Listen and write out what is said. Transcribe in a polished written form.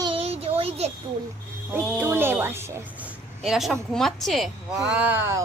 এই যে ওই যে টুল, ওই টুলে বসে। এরা সব ঘুমাচ্ছে। ওয়াও।